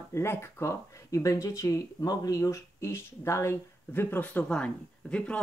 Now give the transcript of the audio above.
Lekko i będziecie mogli już iść dalej wyprostowani.